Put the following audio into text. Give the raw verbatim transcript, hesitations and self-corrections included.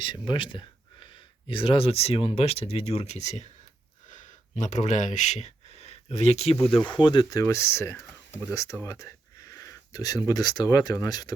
Бачите? І зразу ці, вон, бачите, дві дюрки ці направляючі, в які буде входити ось це, буде ставати. Тобто він буде ставати у нас в.